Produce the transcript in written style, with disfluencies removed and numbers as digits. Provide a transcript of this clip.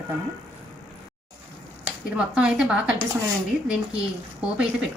ఇది మొత్తం అయితే బాగా కలిపేసుకున్నానండి. దీనికి పోపు అయితే.